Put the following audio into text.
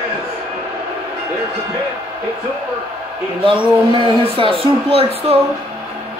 There's the pin. It's over. And that little man hits that suplex though.